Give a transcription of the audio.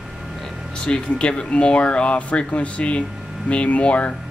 So you can give it more frequency, meaning more